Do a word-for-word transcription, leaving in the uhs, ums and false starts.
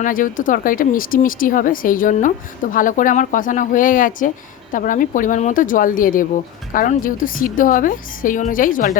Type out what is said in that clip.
যেহেতু তরকারিটা মিষ্টি মিষ্টি হবে সেই জন্য। তো ভালো করে আমার কষানো হয়ে গেছে। তারপর আমি পরিমাণ মতো জল দিয়ে দেবো, কারণ যেহেতু সিদ্ধ হবে সেই অনুযায়ী জলটা।